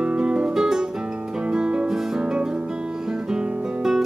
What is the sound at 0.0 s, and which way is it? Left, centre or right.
Music, right.